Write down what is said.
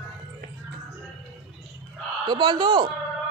तो बॉल दो।